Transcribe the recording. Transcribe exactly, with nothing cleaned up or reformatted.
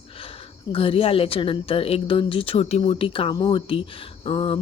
घरी आल्याच्यानंतर एक दोन जी छोटी मोठी कामं होती.